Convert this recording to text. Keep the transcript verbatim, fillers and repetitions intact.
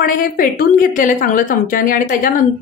हे फेटून घेतलेलं आहे चांगलं चमच्याने आणि त्याच्यानंतर.